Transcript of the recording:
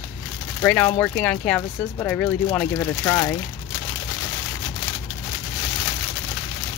Right now I'm working on canvases, but I really do want to give it a try.